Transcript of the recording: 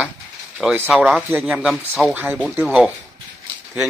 Rồi sau đó khi anh em ngâm sau 24 tiếng hồ thì.